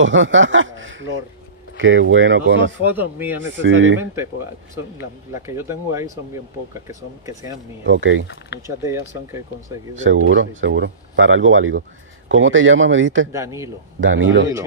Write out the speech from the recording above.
La flor. Qué bueno. No son fotos mías necesariamente, pues, las que yo tengo ahí son bien pocas, que sean mías. Ok. Muchas de ellas son que conseguí. Seguro, seguro. Para algo válido. ¿Cómo te llamas, me dijiste? Danilo. Danilo.